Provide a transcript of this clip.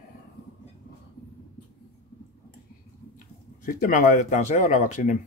Sitten me laitetaan seuraavaksi niin.